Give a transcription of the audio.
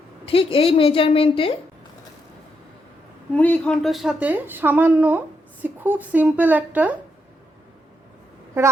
ঠিক এই মেজারমেন্টে মুড়ি ঘন্টর সাথে সামান্য খুব সিম্পল একটা।